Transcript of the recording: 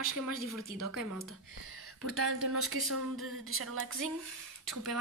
Acho que é mais divertido, ok, malta? Portanto, não esqueçam de deixar o likezinho. Desculpem lá.